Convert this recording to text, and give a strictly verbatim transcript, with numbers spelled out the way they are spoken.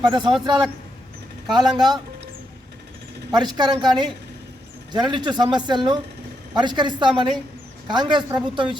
పది సంవత్సరాల కాలంగా పరిష్కారం కాని జర్నలిస్టు సమస్యలను పరిష్కరిస్తామని కాంగ్రెస్ ప్రభుత్వం.